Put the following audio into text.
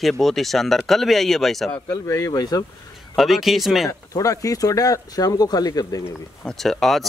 ये बहुत ही शानदार। कल भी आई है भाई साहब? हाँ, कल भी आई है भाई साहब। अभी खीस में थोड़ा खीस छोड़ा, शाम को खाली कर देंगे अभी। अच्छा, आज।